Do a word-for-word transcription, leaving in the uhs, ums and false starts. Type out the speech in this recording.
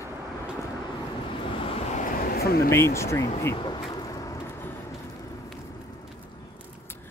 From the mainstream people.